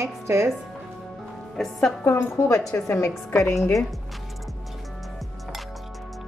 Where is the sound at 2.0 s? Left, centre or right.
Left.